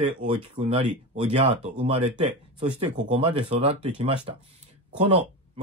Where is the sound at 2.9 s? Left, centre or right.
Centre.